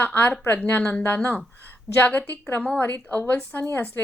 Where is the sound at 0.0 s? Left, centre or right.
Left.